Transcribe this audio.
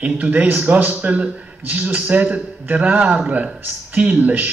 In today's Gospel, Jesus said there are still